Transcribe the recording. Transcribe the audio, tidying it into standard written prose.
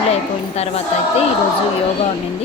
అయిపోయిన తర్వాత అయితే ఈరోజు యోగా ఉండింది.